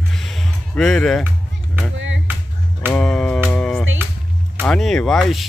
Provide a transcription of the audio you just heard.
왜 이래? Where? 어, Stay? 아니, why?